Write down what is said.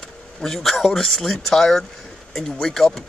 Where you go to sleep tired and you wake up